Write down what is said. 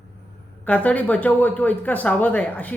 कातडी बचाऊ आहे किंवा इतका सावध आहे अशी.